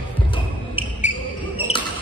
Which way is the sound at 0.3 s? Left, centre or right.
Centre.